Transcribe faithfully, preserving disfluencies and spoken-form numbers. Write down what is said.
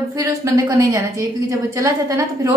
फिर उस बंदे को नहीं जाना चाहिए, क्योंकि जब वो चला जाता है ना तो फिर।